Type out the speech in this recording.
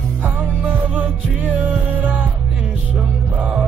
I'm never dreaming of you somebody.